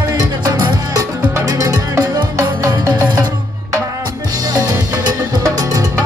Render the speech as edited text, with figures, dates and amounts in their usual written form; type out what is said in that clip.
Linda chamala, a mí me trae mi dongo, kikiriku, mandinga, kikiriku.